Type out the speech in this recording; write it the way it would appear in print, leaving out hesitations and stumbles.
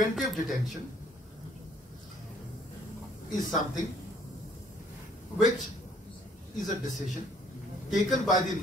Preventive detention is something which is a decision taken by the